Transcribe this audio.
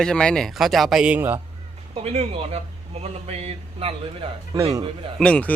ใช่ไหมเนี่ยเขาจะเอาไปเองเหรอ ต้องไปนึ่งก่อนครับ มันไปนั่นเลยไม่ได้ หนึ่ง เลยไม่ได้ หนึ่งคือ